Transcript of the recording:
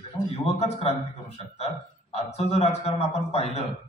त्याच्यामुळे युवकच क्रांती करू शकतात. आजचं जर राजकारण आपण पाहिलं.